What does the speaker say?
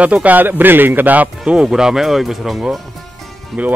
Tuh ka briling kedap tuh gurame euy Bos Ronggo. Ambil.